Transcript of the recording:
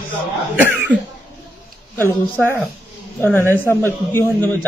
Ka loku sa, ona nei sa mai ku ki hon.